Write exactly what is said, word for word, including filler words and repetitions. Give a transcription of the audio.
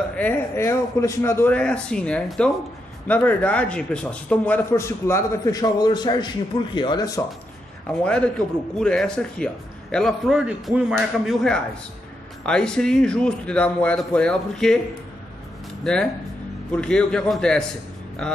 É, é, o colecionador é assim, né? Então, na verdade, pessoal, se a tua moeda for circulada, vai fechar o valor certinho. Por quê? Olha só. A moeda que eu procuro é essa aqui, ó. Ela, flor de cunho, marca mil reais. Aí seria injusto de dar a moeda por ela, porque, né? Porque o que acontece?